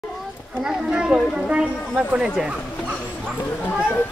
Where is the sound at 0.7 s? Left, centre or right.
Centre.